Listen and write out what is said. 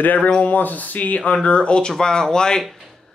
That everyone wants to see under ultraviolet light.